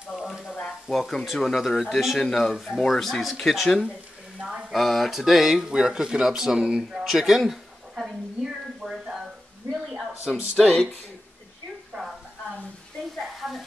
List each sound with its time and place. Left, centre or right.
0.1 s frying: centre
0.7 s stir: centre
1.2 s speech: centre
2.1 s speech: centre
2.5 s speech: centre
2.8 s speech: centre
4.4 s a sound: centre
4.7 s speech: centre
7.1 s a sound: centre
10.6 s speech: centre
13.4 s frying: centre